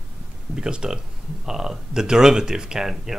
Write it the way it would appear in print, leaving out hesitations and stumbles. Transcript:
Because the derivative can,